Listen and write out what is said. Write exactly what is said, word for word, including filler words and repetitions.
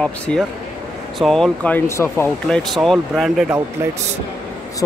Shops here. So all kinds of outlets, all branded outlets. So.